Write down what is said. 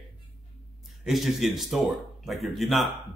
It's just getting stored. Like you're not